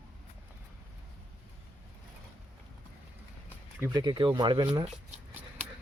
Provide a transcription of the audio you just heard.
পিঁপড়েকে কেউ মারবেন না।